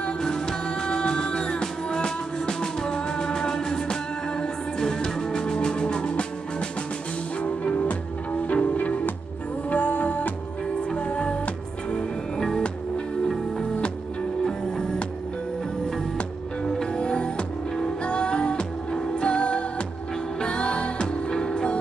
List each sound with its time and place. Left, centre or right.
0.2 s music: centre
7.4 s music: left
11.0 s music: left
12.4 s music: centre
16.6 s music: centre